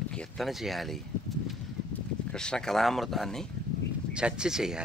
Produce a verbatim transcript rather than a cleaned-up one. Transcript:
కీర్తన చేయాలి, కృష్ణ కథామృతాన్ని చర్చ చేయాలి.